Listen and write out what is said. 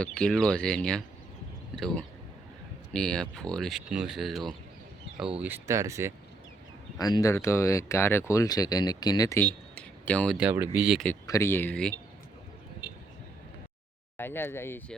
કિલ્લો છે ત્યાં જુઓ ને, આ ફોરેસ્ટનું છે. જુઓ, આવો વિસ્તાર છે. અંદર તો હવે ક્યારે ખુલશે કંઈ નક્કી નથી. ત્યાં સુધી આપણે બીજી કંઈક ફરી આવી. હાલ્યા જઈએ છીએ.